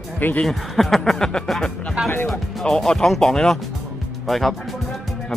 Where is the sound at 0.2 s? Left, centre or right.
Left.